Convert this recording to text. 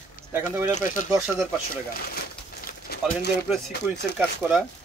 এখন তো এটার প্রাইসটা 10,500 টাকা। অর্গানজার উপরে সিকোয়েন্সের কাজ করা।